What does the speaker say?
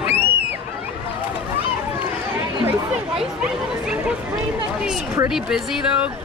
It's pretty busy though.